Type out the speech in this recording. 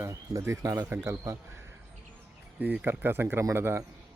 ನದಿ ಸ್ನಾನ ಸಂಕಲ್ಪ. ಈ ಕರ್ಕ ಸಂಕ್ರಮಣದ.